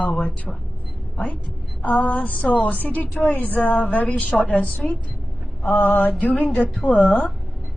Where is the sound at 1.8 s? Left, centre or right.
Left.